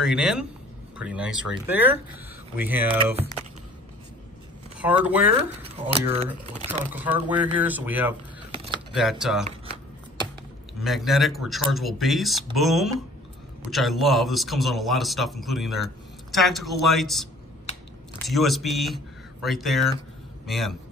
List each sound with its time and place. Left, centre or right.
0.0 s a man's voice: centre
4.7 s speech: centre
5.6 s speech: centre
6.9 s a man's voice: centre
10.8 s a man's voice: centre